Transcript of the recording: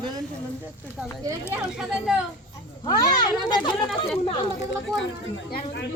এটা কি এখন সাজাইলো? হ্যাঁ।